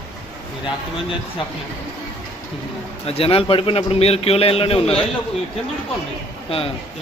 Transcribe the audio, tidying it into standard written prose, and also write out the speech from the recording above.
మీరు ఎంతమంది అయితే చెప్పలేము. ఆ జనాలు పడిపోయినప్పుడు మీరు క్యూ లైన్లోనే ఉన్నారు? లైన్లో కింద ఉండిపోండి.